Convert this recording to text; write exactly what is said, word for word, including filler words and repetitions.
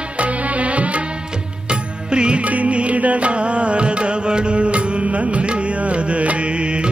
ಪ್ರೀತಿ ನೀಡಲಾರದವಳು ನಲ್ಲೆಯಾದರೆ.